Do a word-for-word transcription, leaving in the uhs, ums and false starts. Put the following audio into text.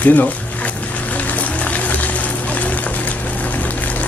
You know.